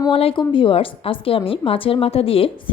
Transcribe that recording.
আসসালামু আলাইকুম ভিউয়ার্স, আজকে আমি মাছের মাথা দিয়ে